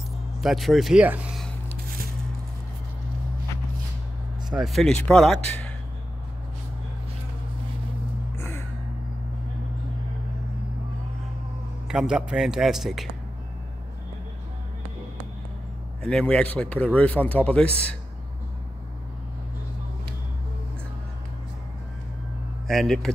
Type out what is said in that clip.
Thatch roof here. So finished product. Comes up fantastic. And then we actually put a roof on top of this, and it